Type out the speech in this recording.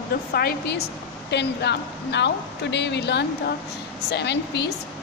The 5 piece 10 gram. Now today we learn the 7 piece.